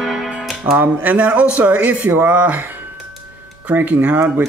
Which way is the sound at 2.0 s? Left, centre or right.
Right.